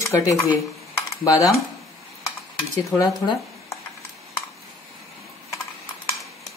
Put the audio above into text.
कटे हुए बादाम नीचे थोड़ा थोड़ा।